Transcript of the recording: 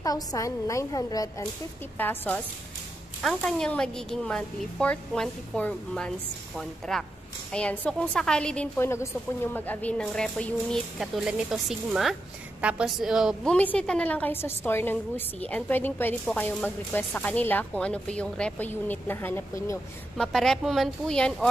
1,950 pesos ang kanyang magiging monthly for 24 months contract. Ayan. So, kung sakali din po na gusto po nyo mag-avail ng repo unit katulad nito Sigma, tapos bumisita na lang kayo sa store ng Rusi and pwedeng-pwede po kayong mag-request sa kanila kung ano po yung repo unit na hanap po nyo. Maparepo man po yan.